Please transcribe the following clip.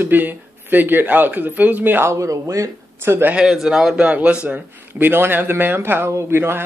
To be figured out. Because if it was me, I would have went to the heads and I would have been like, listen, we don't have the manpower, we don't have